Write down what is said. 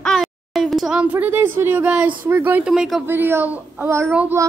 Ivan. So for today's video, guys, we're going to make a video about Roblox.